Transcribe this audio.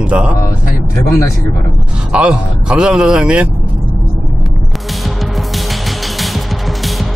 아, 사장님 대박 나시길 바랍니다. 아유, 감사합니다, 사장님.